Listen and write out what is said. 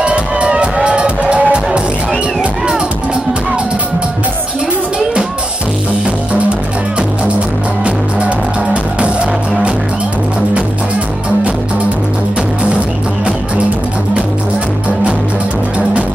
Excuse me?